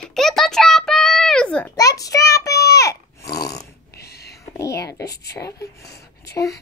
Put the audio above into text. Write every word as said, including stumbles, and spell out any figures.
Get the trappers! Let's trap it! Yeah, just trap it. Trap.